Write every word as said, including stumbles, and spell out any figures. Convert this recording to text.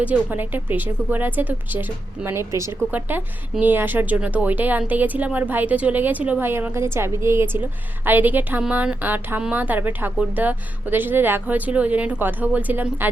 যে ওখানে একটা প্রেশার কুকার আছে, তো প্রেশার মানে প্রেশার কুকারটা নিয়ে আসার জন্য, তো ওইটাই আনতে গেছিলাম। আর ভাই তো চলে গেছিলো, ভাই আমার কাছে চাবি দিয়ে গেছিলো। আর এদিকে ঠাম্মা ঠাম্মা তারপরে ঠাকুরদা ওদের সাথে দেখা হয়েছিলো, ওই জন্য একটু কথাও বলছিলাম। আর।